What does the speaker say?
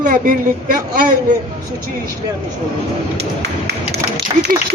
Birlikte aynı suçu işlemiş olurlar. İki.